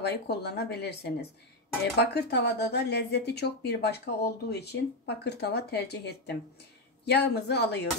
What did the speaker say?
Tavayı kullanabilirsiniz. Bakır tavada da lezzeti çok bir başka olduğu için bakır tava tercih ettim. Yağımızı alıyoruz.